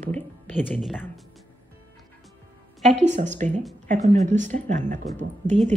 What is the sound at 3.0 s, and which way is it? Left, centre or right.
Speech, right.